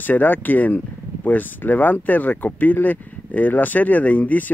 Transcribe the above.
Será quien pues levante, recopile la serie de indicios.